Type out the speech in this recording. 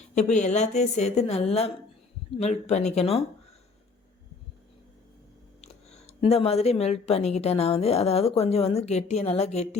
இப்போ எல்லாத்தையும் சேர்த்து நல்லா மெல்ட் பண்ணிக்கணும். இந்த மாதிரி மெல்ட் பண்ணிக்கிட்டேன் நான் வந்து. அதாவது கொஞ்சம் வந்து கெட்டியாக நல்லா கெட்டி.